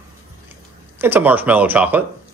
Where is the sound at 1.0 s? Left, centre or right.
Centre.